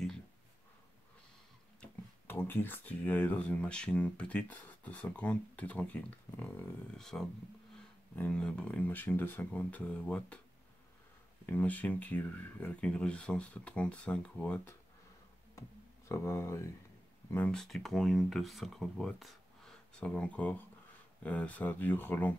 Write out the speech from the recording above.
Tranquille, si tu es dans une machine petite de 50, tu es tranquille. Ça, une machine de 50 watts, une machine qui avec une résistance de 35 watts, ça va. Même si tu prends une de 50 watts, ça va encore. Ça dure longtemps.